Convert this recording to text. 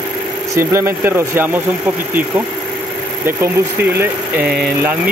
Simplemente rociamos un poquitico de combustible en las